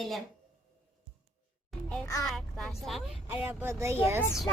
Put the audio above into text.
Evet arkadaşlar, arabadayız şu.